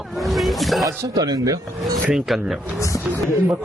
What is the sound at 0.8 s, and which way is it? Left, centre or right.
Speech, right.